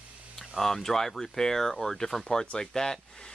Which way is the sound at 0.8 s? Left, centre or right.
Centre.